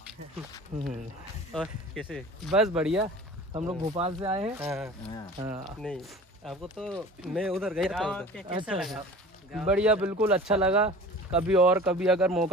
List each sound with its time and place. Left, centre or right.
0.7 s speech: centre
1.5 s speech: centre
5.8 s speech: centre